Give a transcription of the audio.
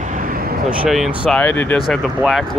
So I'll show you inside. It does have the black